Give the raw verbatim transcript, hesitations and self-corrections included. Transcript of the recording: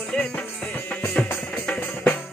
তুলে।